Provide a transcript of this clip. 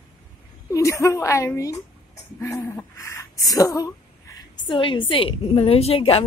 You know what I mean? So you say Malaysia government.